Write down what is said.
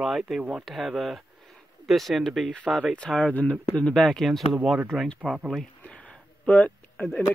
Right, they want to have this end to be 5/8 higher than the back end so the water drains properly. But an